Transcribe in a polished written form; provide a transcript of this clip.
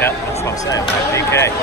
Yep, that's what I'm saying. Like PK.